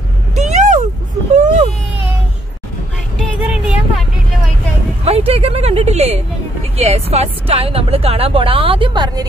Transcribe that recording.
White ടൈഗറിനെ കണ്ടിട്ടില്ലേ? Yes, first time നമ്മൾ കാണാൻ പോണം. ആദ്യം പറഞ്ഞിരിക്കുന്നത്.